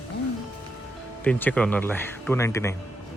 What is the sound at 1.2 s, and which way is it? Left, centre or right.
Speech, centre.